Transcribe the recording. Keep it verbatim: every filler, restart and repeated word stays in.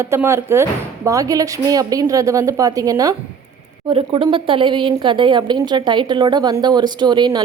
வருத்தமாக இருக்குது. பாக்யலட்சுமி அப்படின்றது வந்து பார்த்திங்கன்னா ஒரு குடும்பத் தலைவியின் கதை அப்படின்ற டைட்டிலோட வந்த ஒரு ஸ்டோரி.